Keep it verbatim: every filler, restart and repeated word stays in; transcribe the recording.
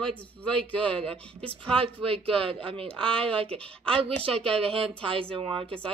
It's really good. This product's really good. I mean, I like it. I wish I got a hand sanitizer one because I.